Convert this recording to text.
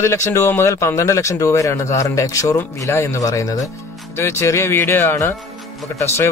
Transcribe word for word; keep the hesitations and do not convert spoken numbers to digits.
ലക്ഷം രൂപ മുതൽ പന്ത്രണ്ട് ലക്ഷം രൂപ വരെയാണ് താറിന്റെ എക്സ്ഷോറൂം വില എന്ന് പറയുന്നത്. ഇതൊരു ചെറിയ വീഡിയോ ആണ്. നമുക്ക് ടെസ്റ്റ് ഡ്രൈവ്.